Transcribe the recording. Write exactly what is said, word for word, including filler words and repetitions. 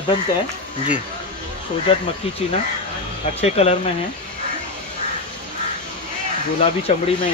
दंत है। जी। सोजत मक्खी चीना अच्छे कलर में है, गुलाबी चमड़ी में।